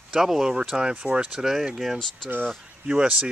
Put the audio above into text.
Double overtime for us today against USC.